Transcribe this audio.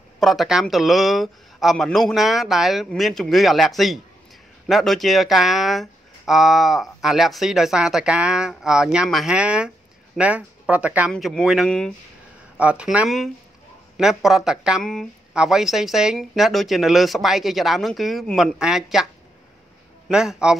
ប្រតិកម្មទៅលើមនុស្សណាដែលមានជំងឺអាឡែស៊ីណា ដូចជាការអាឡែស៊ីដោយសារតែការញ៉ាំអាហារណា ប្រតិកម្មជាមួយនឹងថ្នាំណា ប្រតិកម្មអ្វីផ្សេងផ្សេងណា ដូចជានៅលើស្បែកអីជាដើមហ្នឹង គឺមិនអាចចាក់ណា។